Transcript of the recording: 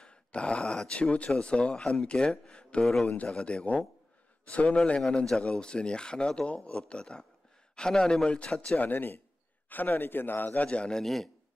다 치우쳐서 함께 더러운 자가 되고 선을 행하는 자가 없으니 하나도 없도다. 하나님을 찾지 않으니, 하나님께 나아가지 않으니.